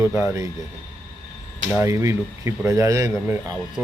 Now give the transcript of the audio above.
ત્યાં રહી જશે. ના, એવી લુખ્ખી પ્રજા છે ને, તમે આવશો.